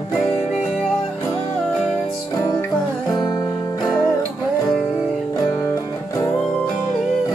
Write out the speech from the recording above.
Maybe our hearts will find their way.